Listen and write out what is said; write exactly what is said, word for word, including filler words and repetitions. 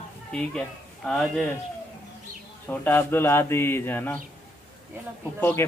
ठीक है, आज छोटा अब्दुल हादी जो है ना फुफ्फो के।